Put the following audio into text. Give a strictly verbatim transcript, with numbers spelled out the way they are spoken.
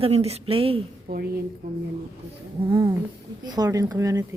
Gawing display. Foreign communities. Mm. Foreign community.